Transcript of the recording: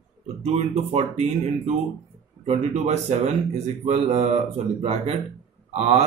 तो 2 into 14 into 22 by 7 is equal, sorry, bracket R।